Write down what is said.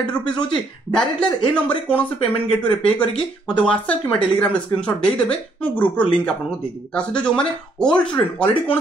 ₹30 ରହୁଛି। ଡାଇରେକ୍ଟଲି ଏ ନମ୍ବରରେ କୌଣସି ପେମେଣ୍ଟ ଗେଟୱେରେ ପେ କରିକି ମୋତେ ହ୍ୱାଟ୍ସଆପ୍ କିମ୍ବା ଟେଲିଗ୍ରାମରେ ସ୍କ୍ରିନଶଟ୍ ଦେଇଦେବେ, ମୁଁ ଗ୍ରୁପର ଲିଙ୍କ ଆପଣଙ୍କୁ ଦେଇଦେବି। ତା ସହିତ ଯେଉଁମାନେ old student already କୌଣସି।